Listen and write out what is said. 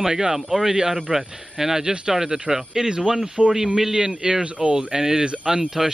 Oh my god, I'm already out of breath and I just started the trail. It is 140 million years old and it is untouched.